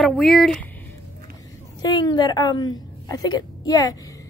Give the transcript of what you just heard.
A weird thing that, I think it, yeah.